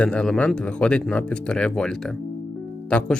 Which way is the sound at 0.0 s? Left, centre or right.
Centre.